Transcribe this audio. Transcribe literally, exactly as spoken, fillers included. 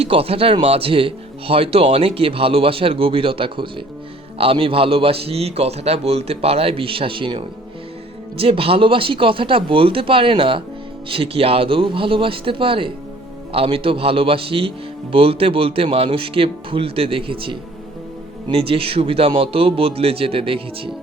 কথাটার মাঝে হয়তো অনেকে ভালোবাসার গভীরতা খোঁজে। আমি ভালোবাসি কথাটা বলতে পারায় বিশ্বাসী নই। যে ভালোবাসি কথাটা বলতে পারে না, সে কি আদৌ ভালোবাসতে পারে? আমি তো ভালোবাসি বলতে বলতে মানুষকে ভুলতে দেখেছি, নিজের সুবিধা মতো বদলে যেতে দেখেছি।